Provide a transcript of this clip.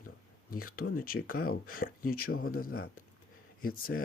Ніхто не чекав нічого назад. І це.